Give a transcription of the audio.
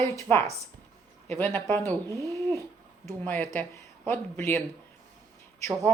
Вас. І ви, напевно, думаєте, от блін, чого.